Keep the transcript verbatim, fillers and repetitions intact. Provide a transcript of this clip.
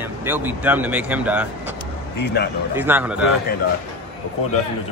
They'll be dumb to make him die. He's not gonna die. He's not gonna die. Quill can't die. But Quill definitely.